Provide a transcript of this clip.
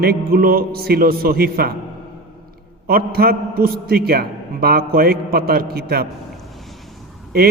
অনেকগুলো ছিল সহিফা, অর্থাৎ পুস্তিকা বা কয়েক পাতার কিতাব।